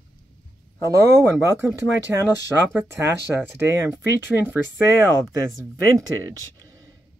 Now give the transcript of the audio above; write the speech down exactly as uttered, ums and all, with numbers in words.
Hello and welcome to my channel, Shop with Tasha. Today I'm featuring for sale this vintage